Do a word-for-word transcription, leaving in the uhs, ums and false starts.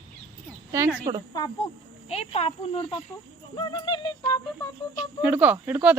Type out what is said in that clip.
Thanks ಕೊಡು. ಪಾಪು, ಏ ಪಾಪು, ನೋಡು ಪಾಪು, ನೋಡು ಇಲ್ಲಿ ಪಾಪು ಪಾಪು ಪಾಪು. ಹಿಡ್ಕೋ ಹಿಡ್ಕೋ.